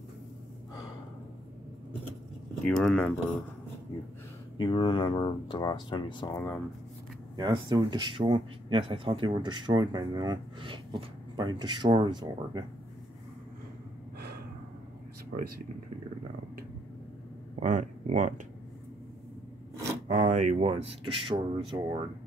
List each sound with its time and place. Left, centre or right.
2.6 s speech: centre
4.6 s speech: centre
7.3 s speech: centre
17.6 s speech: right
20.1 s speech: right